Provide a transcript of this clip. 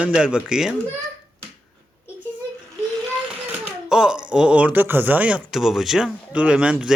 Gönder bakayım. İkisi birden kazandı. O orada kaza yaptı babacığım. Dur hemen düzel.